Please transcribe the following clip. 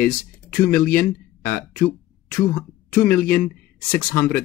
Is 2 million, 2 2 2 million.